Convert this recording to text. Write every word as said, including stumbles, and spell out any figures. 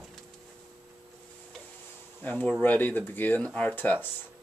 And we're ready to begin our test.